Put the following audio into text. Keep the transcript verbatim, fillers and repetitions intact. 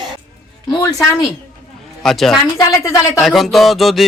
মূল স্বামী। আচ্ছা, স্বামী জ্বালাইতে জ্বালাইতে এখন তো যদি।